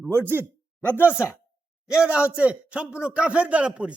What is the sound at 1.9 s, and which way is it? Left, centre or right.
A man's voice, centre.